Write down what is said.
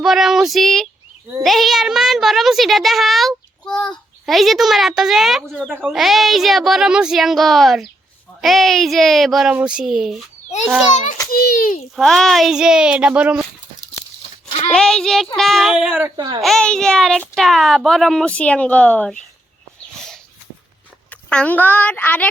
বড় মুসি দেখি আরমান, বড় মুসিটা দেখাও। এই যে তোমার হাতে যে, এই যে বড় মুসি আঙ্গর, এই যে বড় মুসি। হ্যাঁ, এই যে এটা বড়, এই যে একটা, এই যে আরেকটা বড় মুসি আঙ্গর, আঙ্গর। আরেক।